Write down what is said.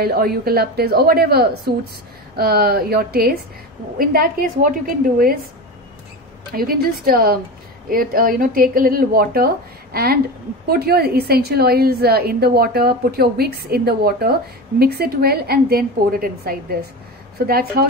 Or eucalyptus or whatever suits your taste. In that case, what you can do is you can just take a little water and put your essential oils in the water, put your wicks in the water, mix it well and then pour it inside this. So that's how.